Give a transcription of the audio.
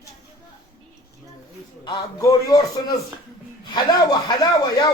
Görüyorsunuz. Halava, halava ya.